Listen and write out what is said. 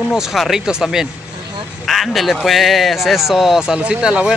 Unos jarritos también. Ajá. Ándele pues, eso, saludcita la buena.